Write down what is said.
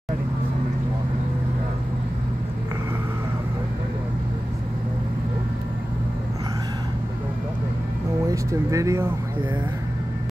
No wasting video? Yeah.